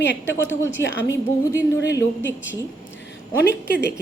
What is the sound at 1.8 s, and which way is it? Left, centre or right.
Speech, left.